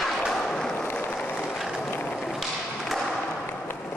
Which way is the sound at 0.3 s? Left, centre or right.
Centre.